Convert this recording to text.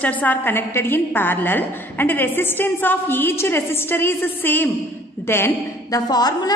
Resistors are connected in parallel and resistance of each resistor is the same. Then the formula